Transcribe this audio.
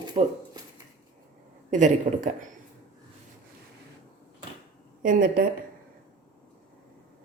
ഉപ്പ് വിതറി കൊടുക്കുക. എന്നിട്ട്.